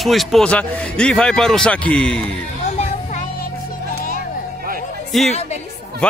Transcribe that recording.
Sua esposa e vai para o saque. E vai.